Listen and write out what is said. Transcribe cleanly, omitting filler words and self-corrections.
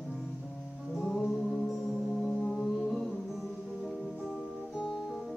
Oh.